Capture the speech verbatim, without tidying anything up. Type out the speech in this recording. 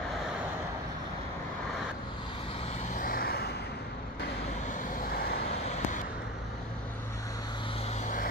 (no speech)